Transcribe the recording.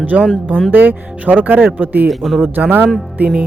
বন্ধে সরকারের প্রতি অনুরোধ জানান তিনি।